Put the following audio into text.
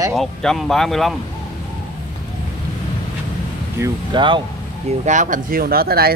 135. Chiều cao. Chiều cao cành siêu đó tới đây.